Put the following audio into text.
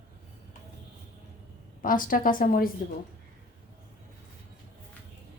5টা কাঁচামরিচ দেবো।